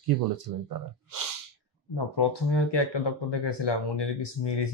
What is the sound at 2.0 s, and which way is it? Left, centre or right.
Speech, left.